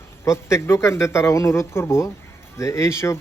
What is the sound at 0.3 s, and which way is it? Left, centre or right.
A man's voice, left.